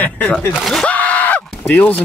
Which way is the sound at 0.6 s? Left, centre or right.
Centre.